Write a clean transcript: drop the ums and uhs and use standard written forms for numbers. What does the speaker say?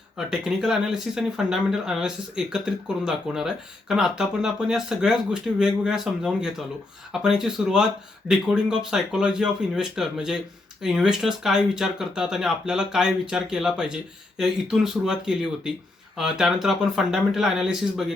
Technical analysis आणि fundamental analysis एकत्रित करून दाखवणार आहे, कारण आतापर्यंत आपण या सगळ्याच गोष्टी वेगवेगळ्या समजावून घेत आलो. आपण याची सुरुवात decoding of psychology of investor, म्हणजे इन्व्हेस्टर्स काय विचार करतात आणि आपल्याला काय विचार केला पाहिजे, इथून सुरुवात केली होती. त्यानंतर आपण फंडामेंटल अनालिसिस बघितलं.